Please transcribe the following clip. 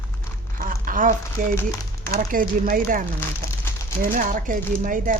Half KG, అర KG మైదా అన్నమాట. నేను అర కేజీ మైదా.